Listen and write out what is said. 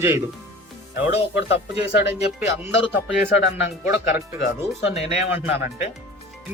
చేయదు. ఎవడో ఒకడు తప్పు చేశాడని చెప్పి అందరూ తప్పు చేశాడన్నాక కూడా కరెక్ట్ కాదు. సో నేనేమంటున్నానంటే,